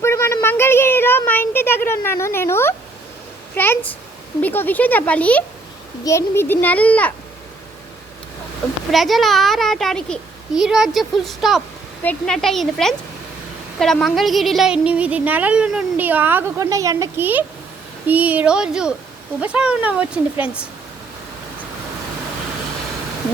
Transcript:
ఇప్పుడు మనం మంగళగిరిలో మా ఇంటి దగ్గర ఉన్నాను నేను. ఫ్రెండ్స్, మీకు ఒక విషయం చెప్పాలి. 8 నెలల ప్రజల ఆరాటానికి ఈరోజు ఫుల్ స్టాప్ పెట్టినట్టు అయ్యింది ఫ్రెండ్స్. ఇక్కడ మంగళగిరిలో 8 నెలల నుండి ఆగకుండా ఎండకి ఈరోజు ఉపశమనం వచ్చింది ఫ్రెండ్స్.